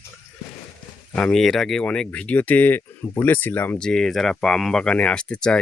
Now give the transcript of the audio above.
আমি এর আগে অনেক ভিডিওতে বলেছিলাম যে যারা পাম বাগানে আসতে চায়।